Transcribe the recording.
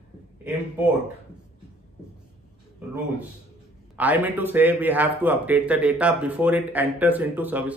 Import rules. I mean to say we have to update the data before it enters into Service.